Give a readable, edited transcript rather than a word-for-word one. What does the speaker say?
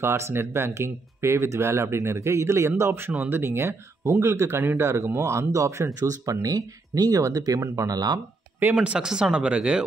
Cards, net banking, pay with wallet அப்படின்னு இருக்குது. இதில் எந்த ஆப்ஷன் வந்து நீங்கள் உங்களுக்கு கன்வீனியண்ட்டாக இருக்குமோ அந்த ஆப்ஷன் சூஸ் பண்ணி நீங்கள் வந்து பேமெண்ட் பண்ணலாம். பேமெண்ட் சக்ஸஸ் ஆன பிறகு.